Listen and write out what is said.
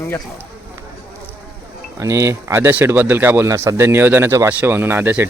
आणि आद्या शेठबद्दल काय बोलणार? सध्या नियोजनाचं भाष्य म्हणून आद्या शेठ.